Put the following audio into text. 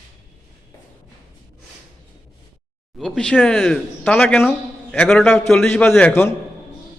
অফিসে তালা কেন? 11:40 বাজে এখন।